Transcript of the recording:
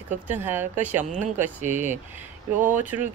걱정할 것이 없는 것이 요.